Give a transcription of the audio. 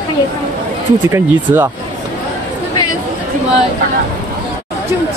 柱子跟椅子啊。这边是什么？就。